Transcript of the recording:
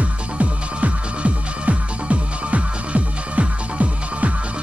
(no speech)